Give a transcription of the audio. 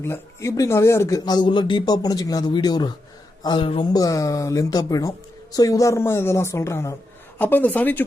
இப்படி நிறையா இருக்குது. நான் அதுக்குள்ளே டீப்பாக போனச்சுங்களேன், அந்த வீடியோ அது ரொம்ப லென்த்தாக போயிடும். ஸோ உதாரணமாக இதெல்லாம் சொல்கிறேன் நான். அப்போ இந்த சனி.